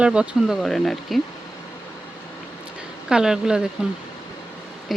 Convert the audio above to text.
পছন্দ করেন আর কি। কালারগুলো দেখুন।